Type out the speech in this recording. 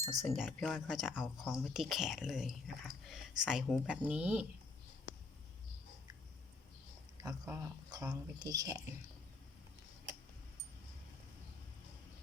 ส่วนใหญ่พี่อ้อยก็จะเอาคล้องไว้ที่แขนเลยนะคะ ใส่หูแบบนี้ แล้วก็คล้องไว้ที่แขน